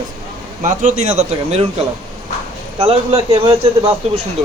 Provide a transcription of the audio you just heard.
মাত্র 3000 টাকা, maroon colour. কালারগুলো ক্যামেরার চাইতে বাস্তবে সুন্দর।